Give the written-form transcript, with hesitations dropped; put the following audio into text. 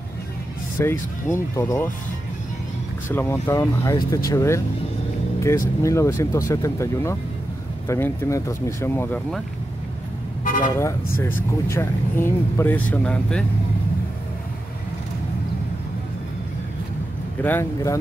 6.2, que se lo montaron a este Chevelle, que es 1971. También tiene transmisión moderna. La verdad se escucha impresionante. Gran, gran